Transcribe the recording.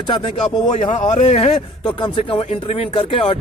चाहते हैं कि आप वो यहाँ आ रहे हैं तो कम से कम वो इंटरवीन करके।